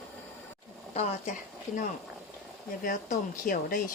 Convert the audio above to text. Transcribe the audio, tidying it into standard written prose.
ต่อจ้ะพี่น้อง ยายแววต้มเคี่ยวได้